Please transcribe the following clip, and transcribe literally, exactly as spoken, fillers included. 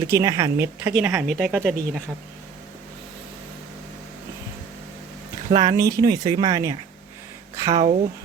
รือกินอาหารเม็ด ถ้ากินอาหารเม็ดได้ก็จะดีนะครับ ร้านนี้ที่หนุ่ยซื้อมาเนี่ย เขา